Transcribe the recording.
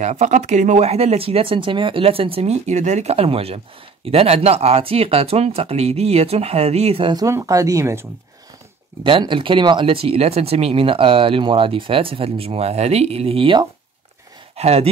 فقط كلمة واحدة التي لا تنتمي إلى ذلك المعجم. إذن عندنا عتيقة، تقليدية، حديثة، قديمة. إذن الكلمة التي لا تنتمي للمرادفات في هذه المجموعة هذه اللي هي.